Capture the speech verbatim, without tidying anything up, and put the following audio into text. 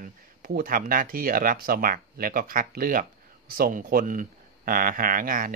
ผู้ทำหน้าที่รับสมัครและก็คัดเลือกส่งคนหางาน